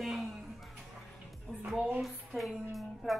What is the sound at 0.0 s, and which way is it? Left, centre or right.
Music, centre.